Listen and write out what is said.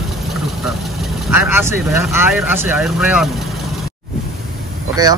Aduh, bentar. Air AC itu ya, air AC, air freon. Oke ya.